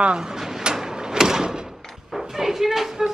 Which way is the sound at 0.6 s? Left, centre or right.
Right.